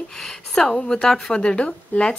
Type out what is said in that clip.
So without further ado, let's